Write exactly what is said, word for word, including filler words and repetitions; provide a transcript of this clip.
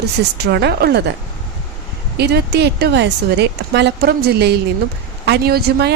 ഒരു സിസ്റ്ററുമാണ് ഉള്ളത്. ഇരുപത്തിയെട്ട് വയസ്സുവരെ മലപ്പുറം ജില്ലയിൽ നിന്നും അനുയോജ്യമായ.